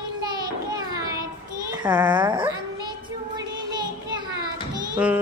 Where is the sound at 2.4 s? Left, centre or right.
Centre.